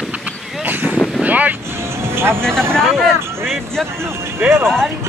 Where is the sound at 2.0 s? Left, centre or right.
Right.